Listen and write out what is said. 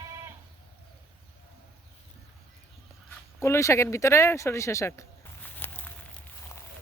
কলই শাকের ভিতরে সরিষা শাক।